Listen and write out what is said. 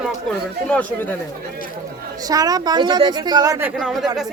Knock করবেন, কোনো অসুবিধা নেই। সারা বাংলাদেশ থেকে কালার দেখেন আমাদের কাছে।